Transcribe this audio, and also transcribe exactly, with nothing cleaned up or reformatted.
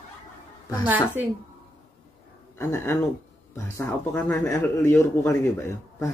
Tambah Basah. Asin. Anak anu basah apa karena anak liurku paling ya, Mbak ya.